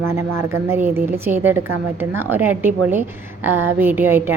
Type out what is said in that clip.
വരുമാന മാർഗം എന്ന രീതിയിൽ ചെയ്തെടുക്കാൻ പറ്റുന്ന ഒരു അടിപൊളി വീഡിയോ ആയിട്ടാണ്.